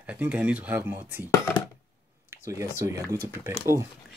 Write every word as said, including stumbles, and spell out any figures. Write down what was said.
I think I need to have more tea. So yes, so you are going to prepare. Oh.